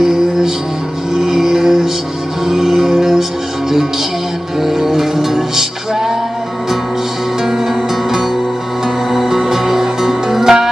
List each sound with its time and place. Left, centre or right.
0.0 s music: centre
4.6 s music: centre
7.4 s music: centre